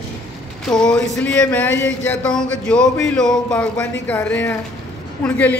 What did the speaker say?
तो इसलिए मैं ये चाहता हूँ कि जो भी लोग बागबानी कर रहे हैं उनके लिए।